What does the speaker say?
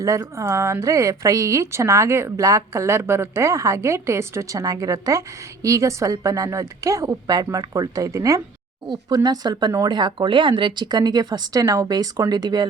Colour ಅಂದರೆ fry ಚೆನ್ನಾಗಿ black colour ಬರುತ್ತೆ, ಹಾಗೆ ಟೇಸ್ಟು ಚೆನ್ನಾಗಿರುತ್ತೆ. ಈಗ ಸ್ವಲ್ಪ ನಾನು ಅದಕ್ಕೆ ಉಪ್ಪು ಆ್ಯಡ್ ಮಾಡ್ಕೊಳ್ತಾ ಇದ್ದೀನಿ. ಉಪ್ಪನ್ನು ಸ್ವಲ್ಪ ನೋಡಿ ಹಾಕ್ಕೊಳ್ಳಿ. ಅಂದರೆ ಚಿಕನ್ನಿಗೆ ಫಸ್ಟೇ ನಾವು ಬೇಯಿಸ್ಕೊಂಡಿದ್ದೀವಿ.